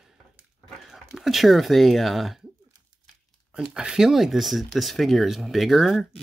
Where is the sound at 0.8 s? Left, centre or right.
Centre.